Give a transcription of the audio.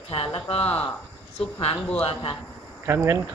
ค่ะ แล้วก็ซุปหางบัวค่ะ ครับงั้น